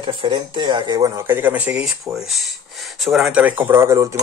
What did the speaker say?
Referente a que, bueno, aquellos que me seguís, pues seguramente habéis comprobado que el último